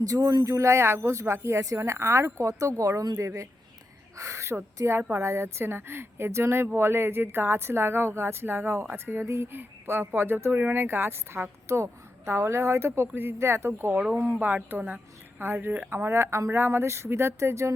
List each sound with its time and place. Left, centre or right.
0.0 s speech: right
0.5 s speech: right
3.2 s speech: right
11.7 s speech: right; by 15.0 s centre
15.4 s speech: right